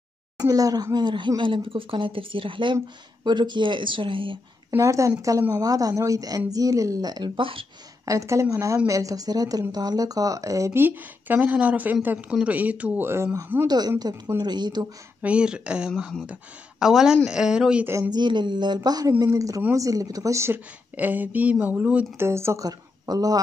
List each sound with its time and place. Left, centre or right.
0.4 s speech: right
0.9 s speech: right
3.3 s speech: right
4.6 s speech: right
8.0 s a woman's voice: right
10.8 s speech: right
13.7 s speech: right
15.2 s speech: centre
18.1 s speech: right
18.9 s speech: right
20.9 s speech: right
22.2 s a woman's voice: right
22.7 s speech: right